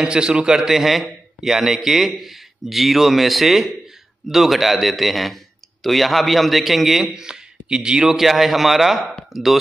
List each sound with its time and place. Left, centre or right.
0.0 s a man's voice: centre
0.6 s a man's voice: centre
7.2 s speech: centre